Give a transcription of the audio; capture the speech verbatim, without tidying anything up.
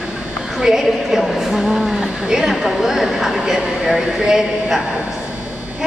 Creative pills. You're gonna have to learn how to get very creative with that horse. Okay?